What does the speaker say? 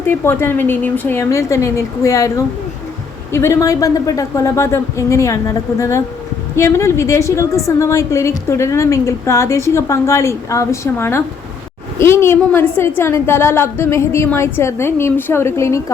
പോറ്റാൻ വേണ്ടി നിമിഷ യമനിൽ തന്നെ നിൽക്കുകയായിരുന്നു. ഇവരുമായി ബന്ധപ്പെട്ട കൊലപാതകം എങ്ങനെയാണ് നടക്കുന്നത്? യമനിൽ വിദേശികൾക്ക് സ്വന്തമായി ക്ലിനിക് തുടരണമെങ്കിൽ പ്രാദേശിക പങ്കാളി ആവശ്യമാണ്. ഈ നിയമം അനുസരിച്ചാണ് ദലാൽ അബ്ദു മെഹദിയുമായി ചേർന്ന് നിമിഷ ഒരു ക്ലിനിക്.